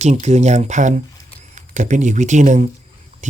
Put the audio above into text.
กิ้งกือย่างผ่าน ก็เป็นอีกวิธีหนึ่ง